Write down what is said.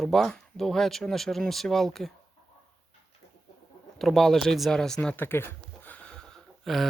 Труба довгеча на ширину сівалки. Труба лежить зараз на таких.